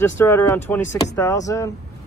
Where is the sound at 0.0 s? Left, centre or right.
Centre.